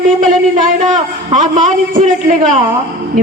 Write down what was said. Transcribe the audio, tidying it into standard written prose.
మిమ్మల్ని నాయన ఆహ్వానించినట్లుగా.